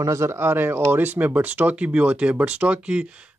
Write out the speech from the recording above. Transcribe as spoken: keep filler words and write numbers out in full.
नज़र आ रहा है। और इसमें बटस्टॉकी भी होते हैं। बटस्टॉकी।